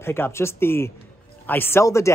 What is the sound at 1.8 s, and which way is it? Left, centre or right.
Speech, left.